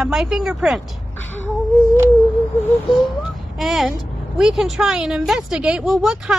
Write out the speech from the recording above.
My fingerprint. And we can try and investigate, well, what kind